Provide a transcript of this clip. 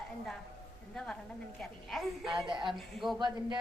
എന്താ പറയണ്ടെന്ന് എനിക്കറിയില്ല. അതെ, ഗോപു അതിന്റെ.